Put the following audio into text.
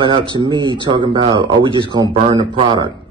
Up to me talking about, are we just gonna burn the product?